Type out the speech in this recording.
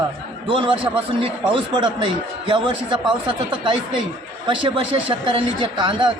2 वर्षापासून नीट पाऊस पडत नाही. या वर्षीचा पावसाचं तर काहीच नाही. कसे बसे शेतकऱ्यांनी जे कांदा.